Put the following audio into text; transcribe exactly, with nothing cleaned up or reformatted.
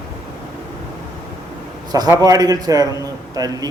സഹപാഠികൾ ചേർന്ന് തല്ലി.